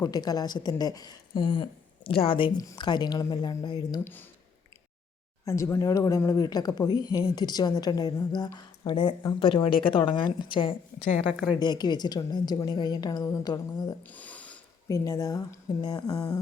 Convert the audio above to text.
കൊട്ടിക്കലാശത്തിന്റെ ജാഥയും കാര്യങ്ങളും എല്ലാം ഉണ്ടായിരുന്നു. 5 മണിയോട് കൂടി നമ്മൾ വീട്ടിലൊക്കെ പോയി തിരിച്ച് വന്നിട്ടുണ്ടായിരുന്നു. അതാ അവിടെ പരിപാടിയൊക്കെ തുടങ്ങാൻ ചെയറൊക്കെ റെഡിയാക്കി വെച്ചിട്ടുണ്ട്. 5 മണി കഴിഞ്ഞിട്ടാണ് തോന്നുന്നു തുടങ്ങുന്നത്. പിന്നെ.